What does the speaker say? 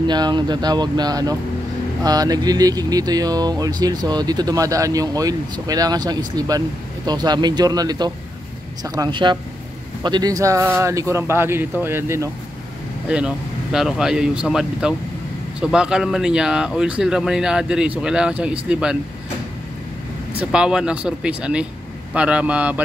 Niyang tinatawag na ano, naglileaking dito yung oil seal. So dito dumadaan yung oil. So kailangan siyang isliban. Ito sa main journal ito, sa crankshaft. Pati din sa likurang bahagi dito, ayan din oh. Ayan oh, klaro kayo yung samad bitaw. So baka naman niya oil seal raman ni naa diri. So kailangan siyang isliban sa pawan ang surface ani para mabalik.